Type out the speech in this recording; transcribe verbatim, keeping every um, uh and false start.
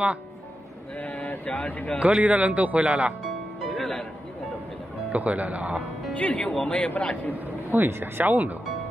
吗？呃，讲这个隔离的人都回来了。回来了，应该都回来了。都回来了啊。具体我们也不大清楚。问一下，瞎问的。